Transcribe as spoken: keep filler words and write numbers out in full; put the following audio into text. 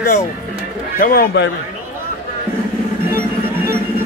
Go. Come on, baby.